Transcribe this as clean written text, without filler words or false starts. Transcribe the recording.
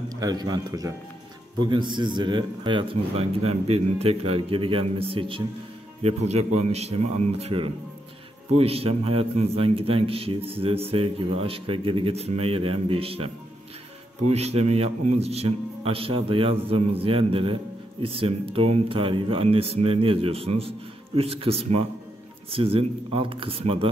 Ercüment Hoca. Bugün sizlere hayatımızdan giden birinin tekrar geri gelmesi için yapılacak olan işlemi anlatıyorum. Bu işlem hayatınızdan giden kişiyi size sevgi ve aşka geri getirmeye yarayan bir işlem. Bu işlemi yapmamız için aşağıda yazdığımız yerlere isim, doğum tarihi ve anne isimlerini yazıyorsunuz. Üst kısma sizin, alt kısma da